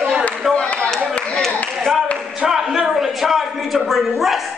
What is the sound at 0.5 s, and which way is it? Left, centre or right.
Speech, left.